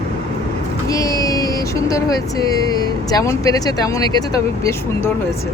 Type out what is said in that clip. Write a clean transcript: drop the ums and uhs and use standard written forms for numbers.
ইয়ে সুন্দর হয়েছে, যেমন পেরেছে তেমন এঁকেছে, তবে বেশ সুন্দর হয়েছে।